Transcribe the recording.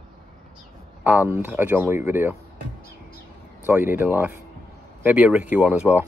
And a John Luke video. That's all you need in life. Maybe a Ricky one as well.